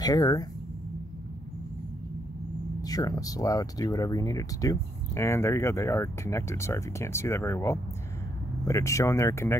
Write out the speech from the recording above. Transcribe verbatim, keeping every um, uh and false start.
Pair. Sure, let's allow it to do whatever you need it to do. And there you go, they are connected. Sorry if you can't see that very well, but it's showing they're connected.